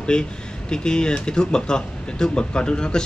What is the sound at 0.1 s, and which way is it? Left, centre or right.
Speech, centre.